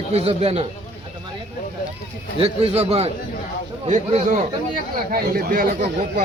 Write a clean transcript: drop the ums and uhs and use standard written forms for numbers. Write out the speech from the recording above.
2100 બેના, 2100 ભાઈ, 2100. એટલે બે લોકો ગોપાલ.